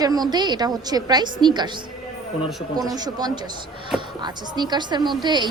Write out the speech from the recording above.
এর মধ্যে এটা হচ্ছে প্রাইস স্নিকার্স 1550। 1550। আচ্ছা, স্নিকার্সের মধ্যে এই।